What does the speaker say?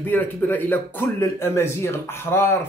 كبيرة كبيرة إلى كل الأمازيغ الأحرار.